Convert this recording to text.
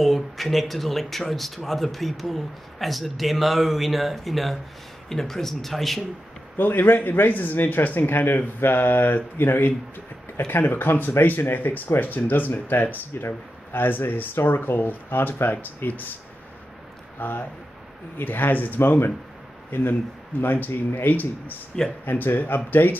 Connected electrodes to other people as a demo in a presentation. Well, it raises an interesting kind of, a kind of a conservation ethics question, doesn't it? That, you know, as a historical artifact, it has its moment in the 1980s. Yeah. And to update